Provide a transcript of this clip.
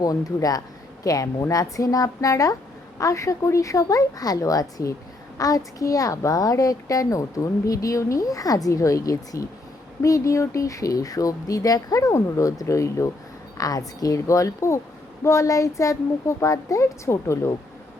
বন্ধুরা, কেমন আছেন আপনারা? আশা করি সবাই ভালো আছেন। আজকে আবার একটা নতুন ভিডিও নিয়ে হাজির হয়ে গেছি। ভিডিওটি শেষ অবধি দেখার অনুরোধ রইল। আজকের গল্প বলাইচাঁদ মুখোপাধ্যায়ের ছোট লোক।